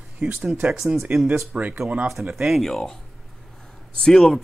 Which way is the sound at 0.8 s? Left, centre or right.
Right.